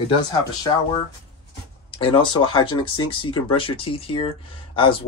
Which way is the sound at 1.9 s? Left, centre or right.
Centre.